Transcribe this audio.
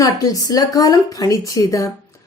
நாட்டில் சில காலம் பணி செய்தார்.